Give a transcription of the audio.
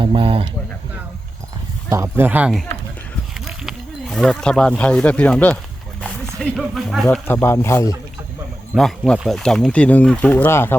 มาตามแนวทาง รัฐบาลไทยเด้อพี่น้องเด้อ รัฐบาลไทย เนาะ งวดประจำวันที่ 1 ตุลาครับ